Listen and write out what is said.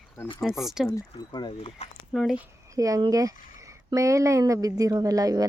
ಎಷ್ಟು ನೋಡಿ, ಹಂಗೆ ಮೇಲೆಯಿಂದ ಬಿದ್ದಿರೋವೆಲ್ಲ ಇವೆಲ್ಲ.